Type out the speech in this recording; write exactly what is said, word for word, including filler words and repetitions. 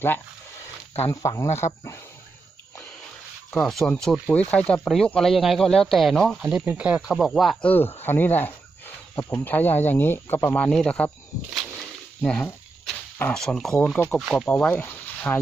และ การฝังนะครับ ก็ส่วนสูตรปุ๋ยใครจะประยุกต์อะไรยังไงก็แล้วแต่เนาะอันนี้เป็นแค่เขาบอกว่า เออคราวนี้แหละ แต่ผมใช้อย่างนี้ก็ประมาณนี้นะครับ เนี่ยฮะ อ่าส่วนโคนก็กบๆเอาไว้หา